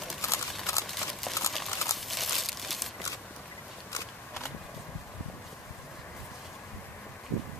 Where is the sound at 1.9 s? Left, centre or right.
Centre.